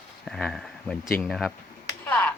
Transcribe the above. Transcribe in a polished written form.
เหมือนจริงนะครับ Flap.